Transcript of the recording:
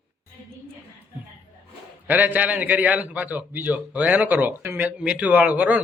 અરે, ચેલેન્જ કરી, હાલ પાછો બીજો. હવે એનો કરો, મીઠું વાળો કરો ને.